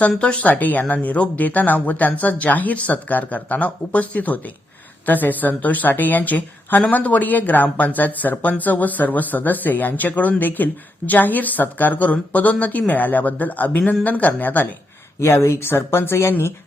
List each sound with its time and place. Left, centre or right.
0.2 s speech: left
15.2 s speech: left